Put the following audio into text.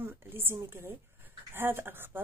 Les immigrés هذا الخبر.